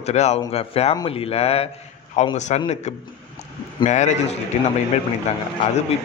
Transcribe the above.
அவங்க ஃபேமிலியில் அவங்க சன்னுக்கு மேரேஜ்னு சொல்லிட்டு நம்ம இன்வைட் பண்ணியிருந்தாங்க. அது போய்.